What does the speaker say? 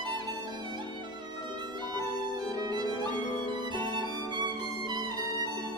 (no speech)